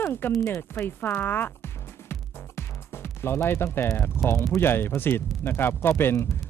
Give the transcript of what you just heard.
รื่องกำเนิดไฟฟ้า เราไล่ตั้งแต่ของผู้ใหญ่ประสิทธิ์นะครับ ก็เป็น